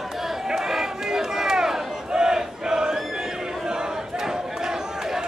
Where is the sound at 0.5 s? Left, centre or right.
Centre.